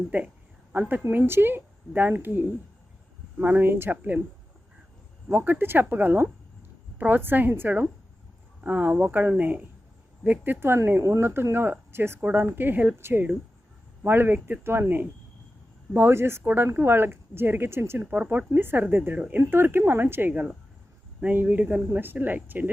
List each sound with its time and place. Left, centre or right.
0.1 s speech: right
5.3 s speech: right
14.6 s speech: right
18.0 s speech: right